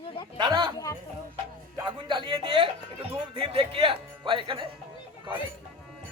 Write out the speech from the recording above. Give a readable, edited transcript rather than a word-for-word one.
দাঁড়া, আগুন জ্বালিয়ে দিয়ে একটু ধূপ ধীপ দেখিয়ে কয় এখানে করে।